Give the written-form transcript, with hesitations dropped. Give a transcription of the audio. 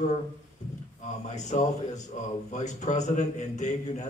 Myself as vice president, and Dave Unenz.